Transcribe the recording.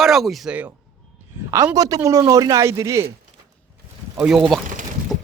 하고 있어요. 아무것도 모르는 어린 아이들이 요거 막.